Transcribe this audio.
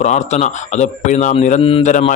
പ്രാർത്ഥന അതെപ്പോഴും നാം നിരന്തരമായി.